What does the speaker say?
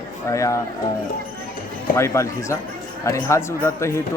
या पायी पालखीचा आणि हाच उदात्त हेतू.